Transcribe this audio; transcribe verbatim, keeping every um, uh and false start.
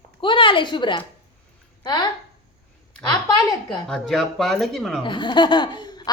कोण आले शुभ्रा? हा, आप्पा आलेत का? आजी आप्पा आलं की म्हणावं.